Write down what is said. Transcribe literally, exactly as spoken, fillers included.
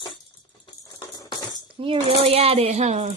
You're really at it, huh?